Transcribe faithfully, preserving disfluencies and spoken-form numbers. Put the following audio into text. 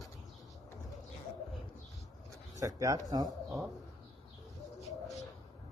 Check that. Oh, oh.